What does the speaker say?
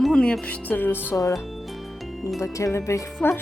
Onu yapıştırırız sonra. Bunda kelebek var.